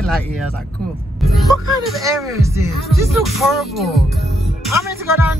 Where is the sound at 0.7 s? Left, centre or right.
Centre.